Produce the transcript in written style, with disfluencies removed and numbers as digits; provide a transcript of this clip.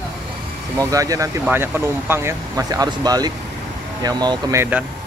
Semoga aja nanti banyak penumpang ya, masih arus balik yang mau ke Medan.